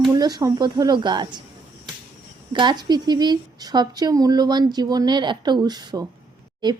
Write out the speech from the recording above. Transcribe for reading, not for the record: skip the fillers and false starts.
অমূল্য সম্পদ হলো গাছ। গাছ পৃথিবীর সবচেয়ে মূল্যবান জীবনের একটা উৎস। এই।